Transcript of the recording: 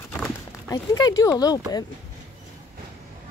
I think I do a little bit.